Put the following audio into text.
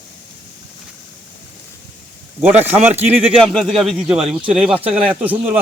গোটা খামার কিনে দেখে আপনাদেরকে আমি দিতে পারি, বুঝছেন? এই বাচ্চাগুলো এত সুন্দর।